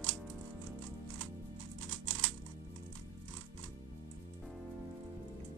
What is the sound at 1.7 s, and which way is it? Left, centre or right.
Music, right.